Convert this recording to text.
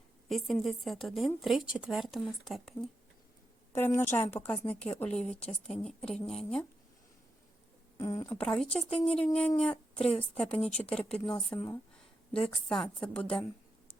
81 3 в четвертому степені. Перемножаємо показники у лівій частині рівняння. У правій частині рівняння 3 в степені 4 підносимо до х, це буде.